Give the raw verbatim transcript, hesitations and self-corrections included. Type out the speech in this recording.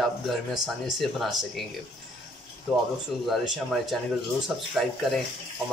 आप घर में आसानी से बना सकेंगे। तो आप लोग से गुजारिश है हमारे चैनल को ज़रूर सब्सक्राइब करें। और।